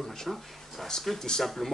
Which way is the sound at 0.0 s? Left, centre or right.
Centre.